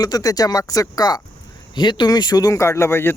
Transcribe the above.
तर त्याच्या मागचं का हे तुम्ही शोधून काढलं पाहिजे.